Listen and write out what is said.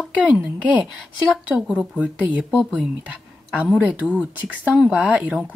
섞여 있는 게 시각적으로 볼 때 예뻐 보입니다. 아무래도 직선과 이런